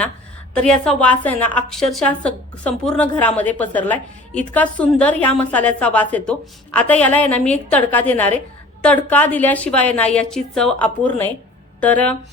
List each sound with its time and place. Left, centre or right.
0.5 s a woman's voice: centre